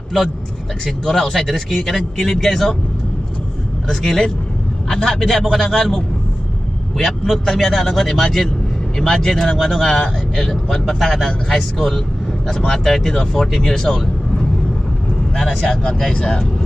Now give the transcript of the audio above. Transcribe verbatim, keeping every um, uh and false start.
Upload tag singko ra usay diri sa kanang kilid guys oh. Diri sa kilid. Anha mi diha mo kanangan mo. We upload lang mi ana nang imagine imagine nang ano nga eh, kuan pa ta ng high school nasa mga thirteen or fourteen years old. Nana siya ang kuan guys ah.